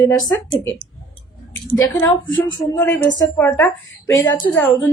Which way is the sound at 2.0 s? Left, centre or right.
Centre.